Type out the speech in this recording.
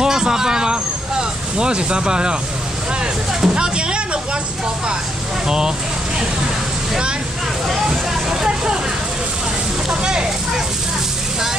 我300吗？我是300遐。头前遐两罐是500。哦。来。来。